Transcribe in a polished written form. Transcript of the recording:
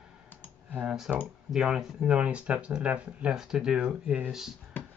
So the only step left to do is